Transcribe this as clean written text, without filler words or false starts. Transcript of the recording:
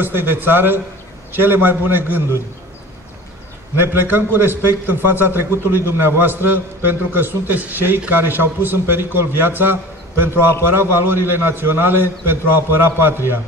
De țară, cele mai bune gânduri. Ne plecăm cu respect în fața trecutului dumneavoastră, pentru că sunteți cei care și-au pus în pericol viața pentru a apăra valorile naționale, pentru a apăra patria.